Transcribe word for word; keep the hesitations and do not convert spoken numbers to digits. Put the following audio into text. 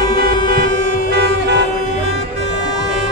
(no speech)